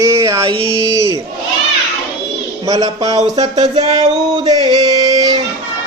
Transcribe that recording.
ए आई, मला पावसात जाऊ दे.